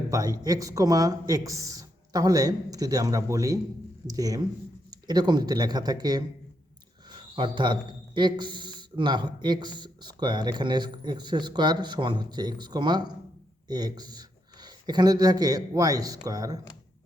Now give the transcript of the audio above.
By x comma x. তাহলে যদি আমরা বলি যে এরকম যদি লেখা থাকে, অর্থাৎ এক্স না এক্স স্কোয়ার, এখানে এক্স স্কোয়ার সমান হচ্ছে এক্স কমা এক্স, এখানে যদি থাকে ওয়াই স্কোয়ার।